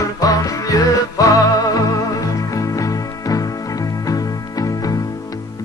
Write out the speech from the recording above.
Van je vak.